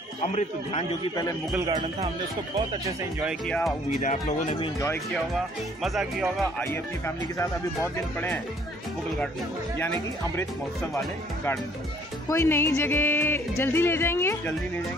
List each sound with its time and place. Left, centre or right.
0.2 s a man's voice: left
1.6 s speech: centre
3.2 s speech: centre
4.0 s speech: left
5.3 s speech: centre
7.3 s music: centre
9.8 s music: centre
12.3 s music: centre